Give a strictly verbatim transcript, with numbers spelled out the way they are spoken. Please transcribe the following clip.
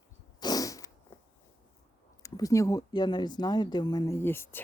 По снігу я навіть знаю, де в мене є.